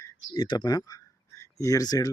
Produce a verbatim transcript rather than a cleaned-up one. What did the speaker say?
ഈത്തപ്പന. ഈ ഒരു സൈഡിൽ.